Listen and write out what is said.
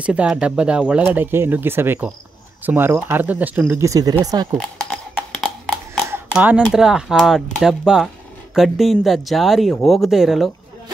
ಡಬ್ಬದ ಒಳಗಡೆಗೆ ನುಗ್ಗಿಸಬೇಕು. ಸುಮಾರು ಅರ್ಧದಷ್ಟು ನುಗ್ಗಿಸಿದರೆ ಸಾಕು. ಆ ನಂತರ ಆ ಡಬ್ಬ ಕಡ್ಡಿಯಿಂದ ಜಾರಿ ಹೋಗದೇ ಇರಲು.